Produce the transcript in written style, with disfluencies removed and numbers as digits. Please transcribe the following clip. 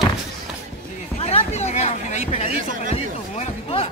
Más rápido. Ahí pegadito, pegadito, como era cintura.